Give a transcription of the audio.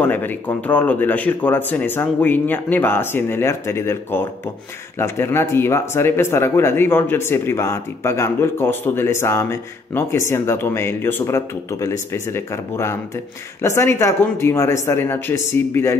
Per il controllo della circolazione sanguigna nei vasi e nelle arterie del corpo. L'alternativa sarebbe stata quella di rivolgersi ai privati, pagando il costo dell'esame, non che sia andato meglio, soprattutto per le spese del carburante. La sanità continua a restare inaccessibile agli